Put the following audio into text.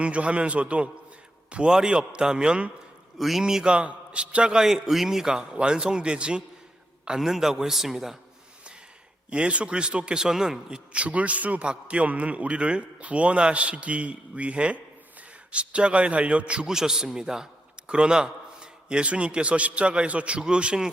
강조하면서도 부활이 없다면 십자가의 의미가 완성되지 않는다고 했습니다. 예수 그리스도께서는 죽을 수밖에 없는 우리를 구원하시기 위해 십자가에 달려 죽으셨습니다. 그러나 예수님께서 십자가에서 죽으신